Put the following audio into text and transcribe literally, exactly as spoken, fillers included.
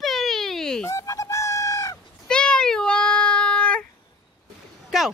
There you are. Go.